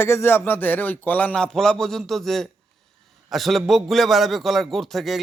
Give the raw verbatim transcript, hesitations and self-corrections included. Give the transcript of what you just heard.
থেকে যে আপনাদের ওই কলা না ফোলা পর্যন্ত যে আসলে বোকগুলো বাড়াবে কলার গোড় থেকে।